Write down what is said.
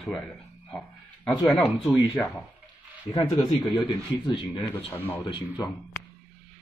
出来了，好，拿出来，那我们注意一下哈，你看这个是一个有点 T 字形的那个船锚的形状。